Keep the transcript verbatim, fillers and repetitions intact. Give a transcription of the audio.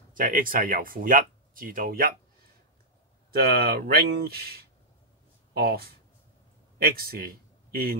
即係 x 係由負一至到一。The range of x in